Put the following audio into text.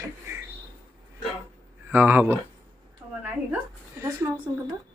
ହଁ, ହବ। ହବ ନାହିଁ ଗୋ। ଏଟା ଶୁଣ।